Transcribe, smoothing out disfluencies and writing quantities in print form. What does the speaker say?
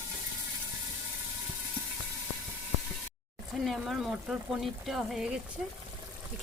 এখানে আমার মটর পনিরটা হয়ে গেছে।